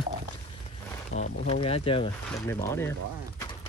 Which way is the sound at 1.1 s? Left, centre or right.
Left.